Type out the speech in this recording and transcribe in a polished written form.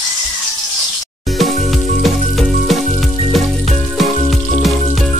(no speech)